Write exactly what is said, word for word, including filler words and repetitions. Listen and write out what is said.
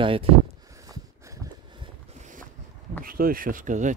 Ну, что еще сказать?